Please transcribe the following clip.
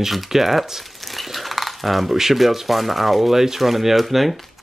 You get, but we should be able to find that out later on in the opening.